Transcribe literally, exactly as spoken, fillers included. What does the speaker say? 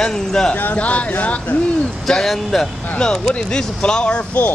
Jayanta. Jayanta. Jayanta. No, what is this flower for?